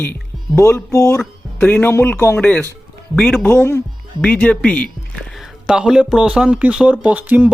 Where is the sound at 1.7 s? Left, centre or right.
Left.